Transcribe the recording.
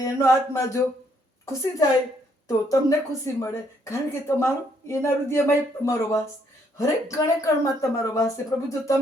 એનો આત્મા જો ખુશી થાય તો તમને ખુશી મળે, કારણ કે તમારો એના હૃદયમાં તમારો વાસ, હરેક કણે કણમાં તમારો વાસ છે પ્રભુ. જો તમે.